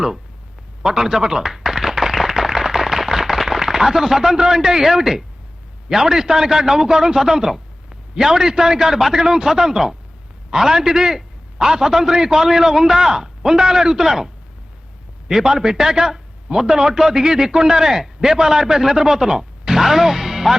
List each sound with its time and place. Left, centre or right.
0.8 s a sound: right
3.6 s a man's voice: centre
15.3 s a man's voice: centre